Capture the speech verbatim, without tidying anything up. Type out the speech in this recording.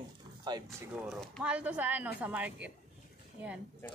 Five siguro. Mahal to sa ano, sa market. Yan.